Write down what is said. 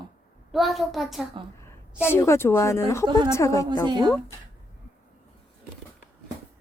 노란색 파차. 시우가 좋아하는 빨리 또 하나 허파차가 있다고? 뽑아보세요.